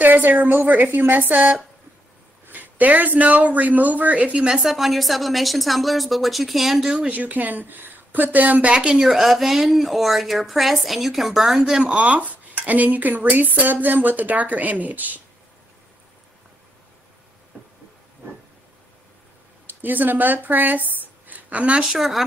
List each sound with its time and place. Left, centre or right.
0.0 s speech: right
4.6 s a woman's voice: centre
7.1 s speech: right
8.7 s speech: centre
9.0 s a woman's voice: centre
11.8 s speech: right
19.6 s speech: right
21.9 s speech: centre